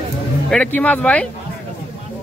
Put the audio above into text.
এটা কি মাছ ভাই?